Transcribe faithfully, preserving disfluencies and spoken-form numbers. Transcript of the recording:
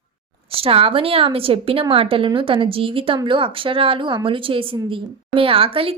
శ్రావణి ఆమె చెప్పిన మాటలను తన జీవితంలో అక్షరాలా అమలు చేసింది. ఆమె ఆకలి.